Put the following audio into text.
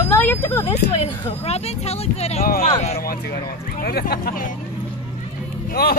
No, you have to go this way though. Robin's hella good at No, I don't want to. I don't want to. Robin's hella good. Oh.